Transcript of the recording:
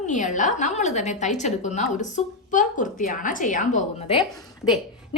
ഭംഗിയുള്ള നമ്മൾ തന്നെ തയ്ച്ചെടുക്കുന്ന ഒരു സൂപ്പർ കുർത്തിയാണ് ചെയ്യാൻ പോകുന്നത്. ദേ.